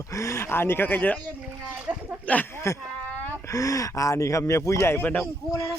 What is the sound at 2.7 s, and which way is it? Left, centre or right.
Speech, left.